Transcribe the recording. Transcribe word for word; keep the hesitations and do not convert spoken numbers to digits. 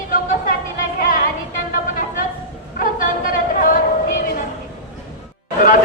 लोक साथीला घ्या आणि त्यांना पण असं प्रोत्साहन करत राहावं ही विनंती. राज्य.